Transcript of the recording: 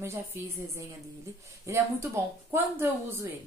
Eu já fiz resenha dele. Ele é muito bom. Quando eu uso ele?